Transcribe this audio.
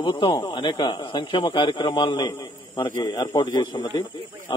ప్రభుత్వం అనేక సంక్షేమ కార్యక్రమాలని మనకి ఏర్పాటు చేస్తున్నది.